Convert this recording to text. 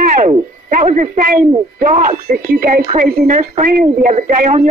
No, that was the same box that you gave Crazy Nurse Granny the other day on your.